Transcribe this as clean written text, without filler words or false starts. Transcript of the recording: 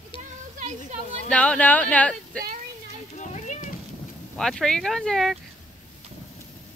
No, no, no. Watch where you're going, Derek.